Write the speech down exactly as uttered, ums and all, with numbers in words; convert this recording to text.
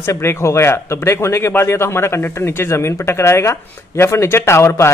से ब्रेक हो गया, तो ब्रेक होने के बाद या तो हमारा कंडक्टर नीचे जमीन पर टकराएगा या फिर नीचे टावर पर।